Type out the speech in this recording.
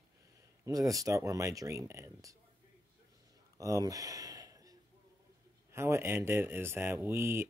I'm just gonna start where my dream ends. How it ended is that we